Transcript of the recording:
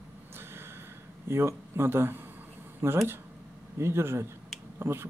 Ее надо нажать и держать. Там